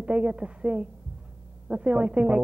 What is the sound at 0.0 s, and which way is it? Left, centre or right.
Speech, centre.